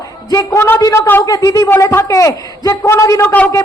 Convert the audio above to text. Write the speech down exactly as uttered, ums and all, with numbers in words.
যে কোনোদিনও কাউকে দিদি বলে থাকে, যে কোনোদিনও কাউকে।